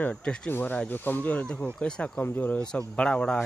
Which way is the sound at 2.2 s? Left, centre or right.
Left.